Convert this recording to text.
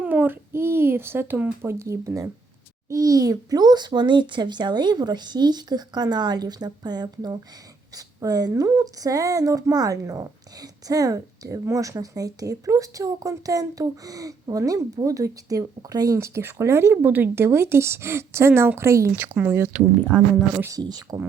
І все тому подібне. І плюс вони це взяли в російських каналів, напевно. Ну, це нормально. Це можна знайти і плюс цього контенту. Українські школярі будуть дивитись це на українському Ютубі, а не на російському.